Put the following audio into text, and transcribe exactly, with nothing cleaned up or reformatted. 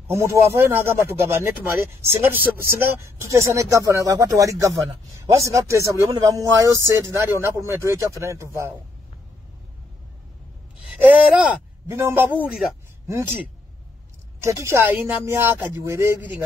Omuntu wavayo n'agamba tugabane tumale, singa singa tuteesa ne gavana, lwakuba tewali gavana, oba singa tuteesa buli omu ne bamuwaayo sente n'ali olunaku lumu ne twekyaffe naye tuvaawo. Era bino mbabuulira nti tetukyayina myaka giwera ebiri nga.